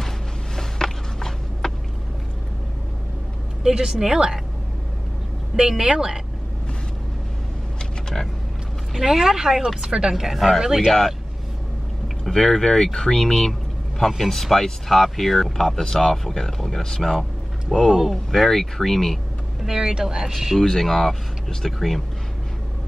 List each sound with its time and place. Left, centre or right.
0.6 s a sound: centre
3.6 s speech: centre
5.6 s speech: centre
9.1 s speech: centre
10.6 s speech: centre
10.9 s speech: centre
12.3 s speech: centre
15.5 s speech: centre
19.6 s speech: centre
20.2 s speech: centre
20.6 s speech: centre